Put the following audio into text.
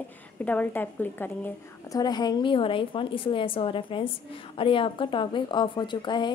फिर double tap click करेंगे। और थोड़ा हैंग भी हो रहा है फ़ोन, इसलिए ऐसा हो रहा है फ्रेंड्स। और ये आपका टॉकबैक ऑफ हो चुका है।